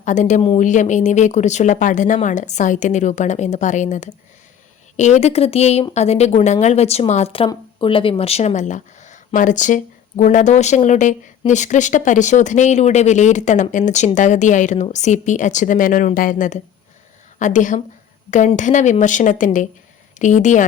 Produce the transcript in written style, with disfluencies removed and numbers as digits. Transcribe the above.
അതിന്റെ മൂല്യം എന്നിവയെക്കുറിച്ചുള്ള പഠനമാണ് സാഹിത്യ നിരൂപണം എന്ന് പറയുന്നത്. ഏത് കൃതിയെയും അതിന്റെ ഗുണങ്ങൾ വെച്ച് മാത്രം ഉള്ള വിമർശനമല്ല, മറിച്ച് ഗുണദോഷങ്ങളുടെ നിഷ്കൃഷ്ട പരിശോധനയിലൂടെ വിലയിരുത്തണം എന്ന ചിന്താഗതിയായിരുന്നു CP Achutha Menon ഉണ്ടായിരുന്നത്. അദ്ദേഹം ഖണ്ഡന വിമർശനത്തിന്റെ രീതിയാണ്.